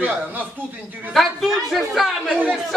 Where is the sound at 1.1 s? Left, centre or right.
Centre.